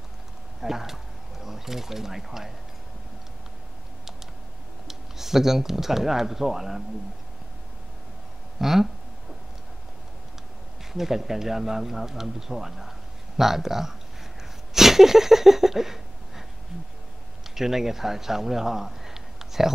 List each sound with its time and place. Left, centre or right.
0.6 s speech: centre
4.8 s speech: centre
8.5 s a sound: centre
10.9 s speech: centre
14.7 s a sound: centre
17.6 s a man's voice: centre